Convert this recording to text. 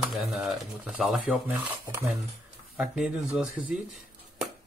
En ik moet een zalfje op mijn acne doen, zoals je ziet.